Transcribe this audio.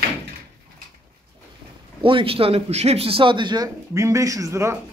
12 tane kuş. Hepsi sadece 1500 lira.